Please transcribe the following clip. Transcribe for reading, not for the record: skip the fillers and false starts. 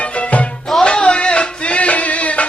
Alay ettim.